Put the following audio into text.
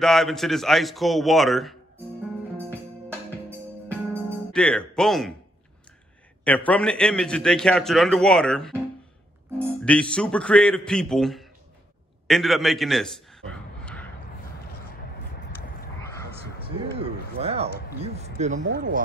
Dive into this ice cold water. There, boom. And from the image that they captured underwater, these super creative people ended up making this. Dude, wow, you've been immortalized.